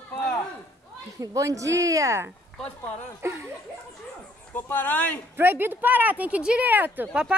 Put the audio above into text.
Bom dia. Pode parar. Vou parar, hein? Proibido parar, tem que ir direto. Pode parar.